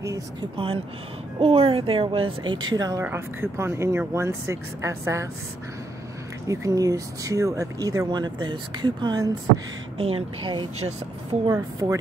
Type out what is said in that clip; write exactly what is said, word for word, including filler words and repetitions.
Coupon, or there was a two dollar off coupon in your one six S S. You can use two of either one of those coupons and pay just four forty.